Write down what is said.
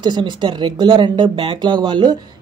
Semester regular and backlog వాళ్ళు.